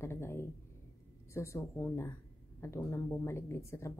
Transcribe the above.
Talaga ay susuko na at huwag nang bumalik dito sa trabaho.